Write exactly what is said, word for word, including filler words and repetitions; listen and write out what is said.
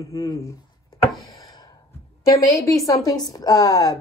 Mm-hmm. There may be something uh,